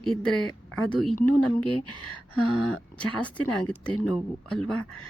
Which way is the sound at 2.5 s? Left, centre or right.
Centre.